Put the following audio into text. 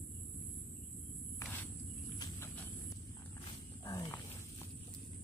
Ay.